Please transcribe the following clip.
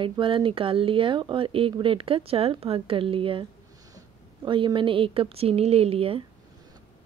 वाला निकाल लिया है और एक ब्रेड का 4 भाग कर लिया है। और ये मैंने 1 कप चीनी ले लिया है।